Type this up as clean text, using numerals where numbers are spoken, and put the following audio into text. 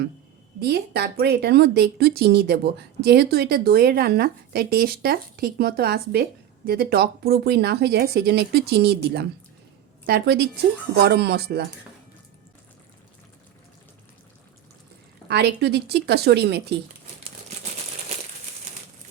দিয়ে তারপরে এটার মধ্যে একটু চিনি দেব। যেহেতু এটা দইয়ের রান্না, তাই টেস্টটা ঠিক মতো আসবে, যাতে টক পুরোপুরি না হয়ে যায় সেই জন্য একটু চিনি দিলাম। তারপরে দিচ্ছি গরম মশলা, আর একটু দিচ্ছি কসুরি মেথি।